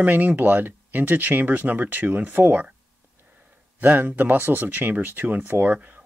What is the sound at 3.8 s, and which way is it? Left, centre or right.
Speech, right.